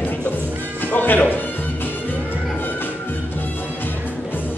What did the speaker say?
Cógelo.